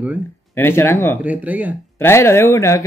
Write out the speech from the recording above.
¿Tenés charango? ¿Querés que traiga? Traelo de una.